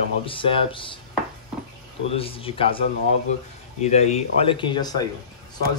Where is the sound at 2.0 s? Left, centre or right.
Centre.